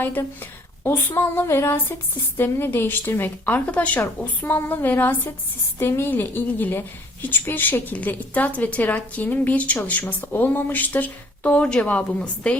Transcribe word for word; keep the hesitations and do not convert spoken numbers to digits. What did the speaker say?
Osmanlı veraset sistemini değiştirmek. Arkadaşlar, Osmanlı veraset sistemi ile ilgili hiçbir şekilde İttihat ve Terakki'nin bir çalışması olmamıştır. Doğru cevabımız D.